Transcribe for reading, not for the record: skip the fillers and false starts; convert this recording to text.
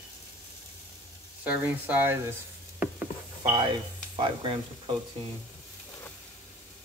Serving size is 5 grams of protein.